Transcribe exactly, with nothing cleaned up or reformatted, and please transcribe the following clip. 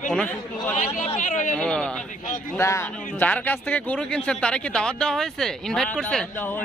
তা যার কাছ থেকে গরু কিনছেন তারা কি দাওয়াত দেওয়া হয়েছে, ইনভাইট করছে?